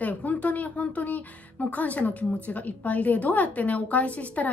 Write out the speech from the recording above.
本当に本当にもう感謝の気持ちがいっぱいで、どうやってねお返ししたら